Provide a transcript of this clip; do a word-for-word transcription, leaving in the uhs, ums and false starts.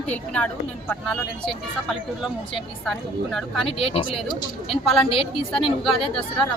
తెలిపినాడు. నేను పట్టణాల్లో రెండు సెంట్లు ఇస్తా, పల్లెటూరులో మూడు సెంట్లు ఇస్తా అని ఒప్పుకున్నాడు. కానీ డేట్ ఇవ్వలేదు. నేను పలానా డేట్కి ఇస్తా, నేను ఉగాది, దసరా.